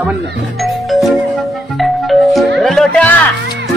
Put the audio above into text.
अरे लोटा।